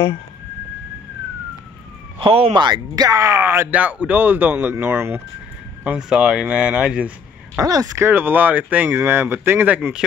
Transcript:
Oh my god, those don't look normal. I'm sorry, man. I'm not scared of a lot of things, man, but things that can kill